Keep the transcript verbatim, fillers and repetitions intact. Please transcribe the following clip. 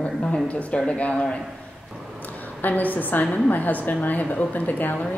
Going to start a gallery. I'm Lisa Simon. My husband and I have opened a gallery.